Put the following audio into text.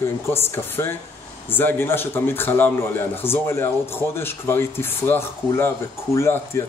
עם כוס קפה. זה הגינה שתמיד חלמנו עליה. נחזור אליה עוד חודש, כבר היא תפרח כולה וכולה תהיה.